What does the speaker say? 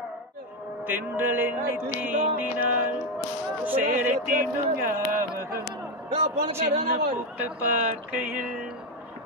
தென்றல் என்னை தீண்டினால் சேலை தீண்டும் ஞாபகம், சின்ன பூக்கள் பார்க்கையில்.